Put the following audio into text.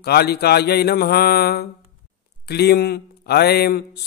कालिकायै नमः। क्लीं ऐं।